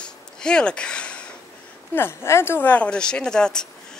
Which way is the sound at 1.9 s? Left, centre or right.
Left.